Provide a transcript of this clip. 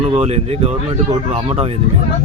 కొనుగోలు ఏంది, గవర్నమెంట్కి వడ్లు అమ్మటం ఏంది? మేము.